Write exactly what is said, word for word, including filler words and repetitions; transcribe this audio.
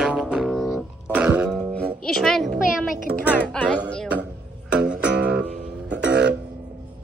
You're trying to play on my guitar, aren't you?